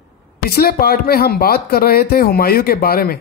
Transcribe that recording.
पिछले पार्ट में हम बात कर रहे थे हुमायूं के बारे में।